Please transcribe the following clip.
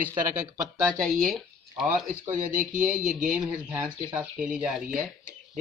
इस तरह का एक पत्ता चाहिए और इसको जो देखिए ये गेम है भैंस के साथ खेली जा रही है।